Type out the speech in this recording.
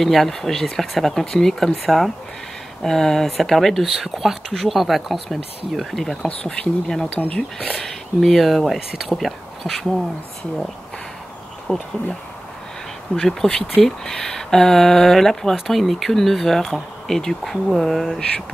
Génial, j'espère que ça va continuer comme ça. Ça permet de se croire toujours en vacances, même si les vacances sont finies, bien entendu. Mais ouais, c'est trop bien. Franchement, c'est trop trop bien. Donc je vais profiter. Là, pour l'instant, il n'est que 9 h. Et du coup, je